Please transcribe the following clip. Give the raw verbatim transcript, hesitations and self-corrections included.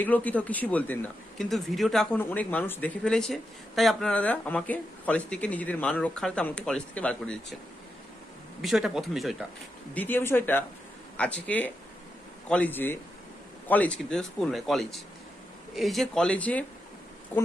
এগুলো কি তো কিছুই বলতেন না, কিন্তু ভিডিওটা এখন অনেক মানুষ দেখে ফেলেছে, তাই আপনারা আমাকে কলেজ থেকে নিজেদের মান রক্ষার্থে আমাকে কলেজ থেকে বার করে দিচ্ছেন। বিষয়টা প্রথম বিষয়টা। দ্বিতীয় বিষয়টা, আজকে কলেজে, কলেজ কিন্তু স্কুল নয়, কলেজ, এই যে কলেজে।